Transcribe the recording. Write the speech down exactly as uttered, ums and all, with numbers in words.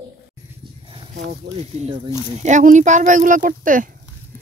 এখনই পারবা এগুলা করতে?